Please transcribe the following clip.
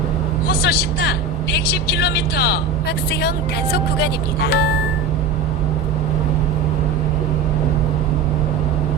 호솔 식당 110km. 박스형 단속 구간입니다.